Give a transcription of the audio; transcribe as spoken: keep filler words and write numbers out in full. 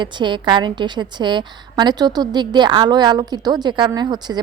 Current এসেছে, মানে চতুর্দিক দিয়ে আলোয় আলোকিত, যে কারণে হচ্ছে যে।